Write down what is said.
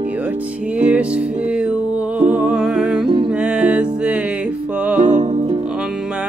Your tears feel warm as they fall on my